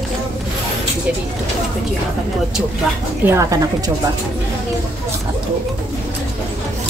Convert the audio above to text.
Jadi itu baju yang akan gue coba, yang akan aku coba. Satu.